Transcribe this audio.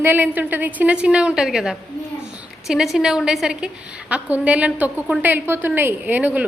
కుందేలు ఎంత ఉంటుంది? చిన్న చిన్నగా ఉంటుంది కదా. చిన్న చిన్నగా ఉండేసరికి ఆ కుందేళ్ళను తొక్కుకుంటూ వెళ్ళిపోతున్నాయి ఏనుగులు.